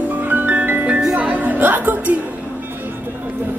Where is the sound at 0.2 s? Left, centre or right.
Right.